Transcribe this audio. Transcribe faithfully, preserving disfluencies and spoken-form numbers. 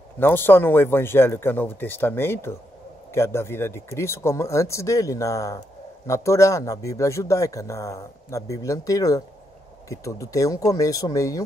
Não só no Evangelho, que é o Novo Testamento, que é da vida de Cristo, como antes dele, na, na Torá, na Bíblia judaica, na, na Bíblia anterior, que tudo tem um começo, um meio e um